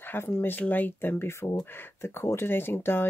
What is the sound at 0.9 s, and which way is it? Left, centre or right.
Speech, left.